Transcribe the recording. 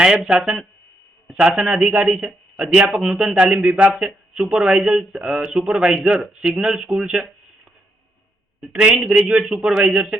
નાયબ શાસન અધિકારી છે, અધ્યાપક નૂતન તાલીમ વિભાગ છે, supervisor signal school છે, trend graduate supervisor છે.